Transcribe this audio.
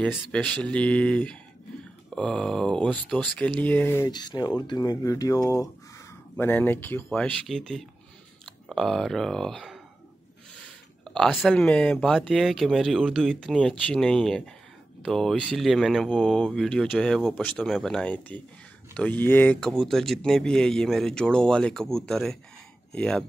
ये स्पेशली उस दोस्त के लिए है जिसने उर्दू में वीडियो बनाने की ख्वाहिश की थी। और असल में बात यह है कि मेरी उर्दू इतनी अच्छी नहीं है, तो इसीलिए मैंने वो वीडियो जो है वो पश्तो में बनाई थी। तो ये कबूतर जितने भी है ये मेरे जोड़ों वाले कबूतर है, ये आप।